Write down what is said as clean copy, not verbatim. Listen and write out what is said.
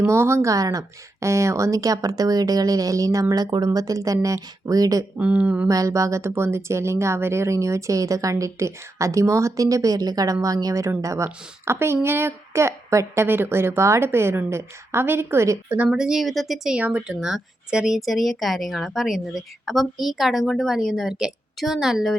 മോഹം കാരണം ഒന്നിക്ക് അപ്പുറത്തെ വീടുകളിൽ അല്ലെങ്കിൽ നമ്മളെ കുടുംബത്തിൽ തന്നെ വീട് മേൽഭാഗത്ത് പൊന്തിച്ച് അല്ലെങ്കിൽ അവർ റിന്യൂ ചെയ്ത് കണ്ടിട്ട് അതിമോഹത്തിന്റെ പേരിൽ കടം വാങ്ങിയവരുണ്ടാവാം. അപ്പോൾ ഇങ്ങനെയൊക്കെ പെട്ടവർ ഒരുപാട് പേരുണ്ട്. അവർക്കൊരു നമ്മുടെ ജീവിതത്തിൽ ചെയ്യാൻ പറ്റുന്ന ചെറിയ ചെറിയ കാര്യങ്ങളാണ് പറയുന്നത്. അപ്പം ഈ കടം കൊണ്ട് വലയുന്നവർക്ക് ഏറ്റവും നല്ലൊരു.